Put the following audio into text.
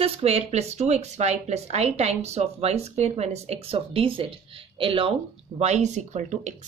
Square plus 2xy plus I times of y square minus x of dz along y is equal to x.